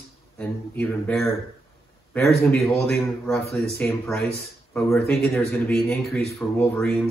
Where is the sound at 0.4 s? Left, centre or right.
Centre.